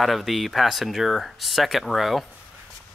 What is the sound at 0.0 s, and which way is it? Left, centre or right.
Speech, centre.